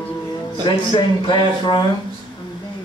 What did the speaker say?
16 classrooms.